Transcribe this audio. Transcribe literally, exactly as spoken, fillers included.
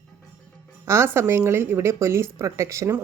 ആ സമയങ്ങളിൽ ഇവിടെ പോലീസ് പ്രൊട്ടക്ഷനും.